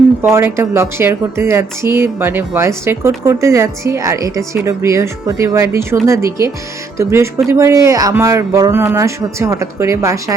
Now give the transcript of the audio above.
পর একটা blog share করতে যাচ্ছি, মানে ভয়েস রেকর্ড করতে যাচ্ছি। আর এটা ছিল বৃহস্পতিবার দিন সন্ধ্যার দিকে। তো বৃহস্পতিবারে আমার বড় ননাস হচ্ছে হঠাৎ করে বাসায়।